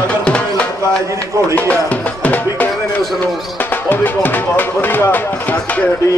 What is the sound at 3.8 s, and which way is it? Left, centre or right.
Speech, left.